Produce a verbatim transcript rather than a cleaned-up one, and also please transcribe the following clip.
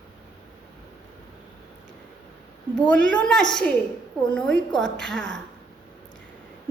বলল না সে কোনোই কথা।